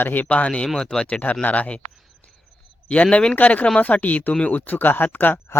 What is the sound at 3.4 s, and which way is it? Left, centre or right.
Speech, left.